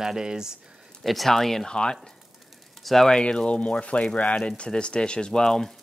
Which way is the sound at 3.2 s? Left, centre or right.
Left.